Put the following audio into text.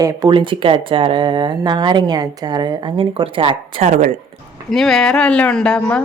പുളിഞ്ചിക്ക അച്ചാറ്, നാരങ്ങ അച്ചാറ്, അങ്ങനെ കുറച്ച് അച്ചാറുകൾ. ഇനി വേറെ വല്ലതും ഉണ്ടോ അമ്മ?